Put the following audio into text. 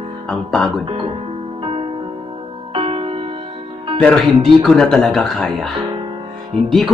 Ang pagod ko. Pero hindi ko na talaga kaya. Hindi ko